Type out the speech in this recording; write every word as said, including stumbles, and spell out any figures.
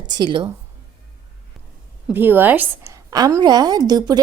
ছিল। ভিউয়ার্স, আমরা দুপুরে।